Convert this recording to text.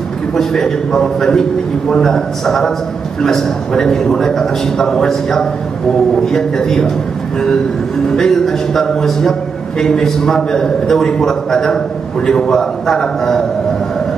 ما كيكونش فيه غير البالون الفني اللي كيكون السهرات في المساء، ولكن هناك أنشطة موازية وهي كثيرة. من بين الأنشطة الموازيه كاين ما يسمى بدوري كره القدم، واللي هو انطلق.